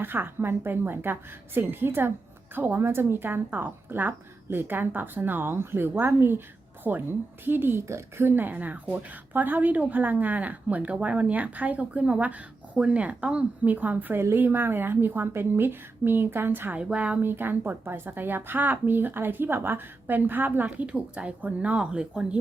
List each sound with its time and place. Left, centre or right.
0.0 s a woman's voice: right
6.8 s a woman's voice: right
8.5 s a woman's voice: right
16.7 s speech: right
17.2 s a woman's voice: right
20.8 s speech: right
21.8 s speech: centre